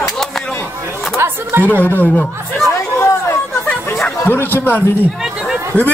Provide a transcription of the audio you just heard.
Hero, Hero, Hero. Bunu kim verdi? Ümit.